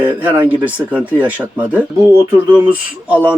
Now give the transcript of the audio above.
Herhangi bir sıkıntı yaşatmadı. Bu oturduğumuz alan.